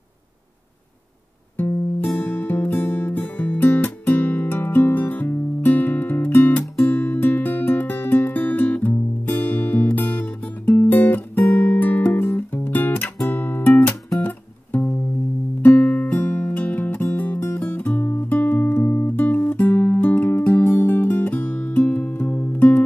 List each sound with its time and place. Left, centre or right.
2.0 s music: left
13.3 s guitar: left
15.6 s music: left